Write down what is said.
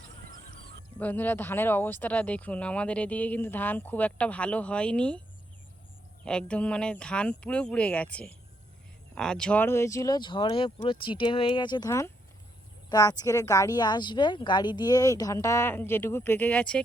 বন্ধুরা, ধানের অবস্থাটা দেখুন। আমাদের এদিকে কিন্তু ধান খুব একটা ভালো হয়নি, একদম মানে ধান পুড়ে পুড়ে গেছে। আর ঝড় হয়েছিল, ঝড় হয়ে পুরো চিটে হয়ে গেছে ধান। তো আজকের গাড়ি আসবে, গাড়ি দিয়ে এই ধানটা যেটুকু পেকে গেছে।